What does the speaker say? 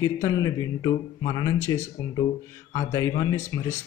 కీర్తనల్ని వింటూ మననం చేసుకుంటూ ఆ దైవాన్ని స్మరిస్తూ.